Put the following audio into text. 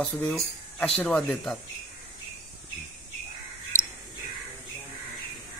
वासुदेव आशीर्वाद देतात.